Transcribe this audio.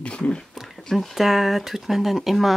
Und da tut man dann immer